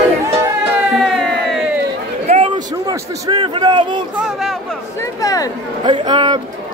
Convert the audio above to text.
Dames, hoe was de sfeer vanavond? Geweldig, super! Hey,